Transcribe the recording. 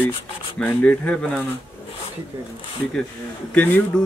Mandate है बनाना। ठीक है। ठीक है, can you do?